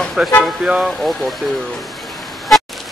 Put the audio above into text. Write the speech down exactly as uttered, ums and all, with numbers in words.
Fresh popiah, all for sale.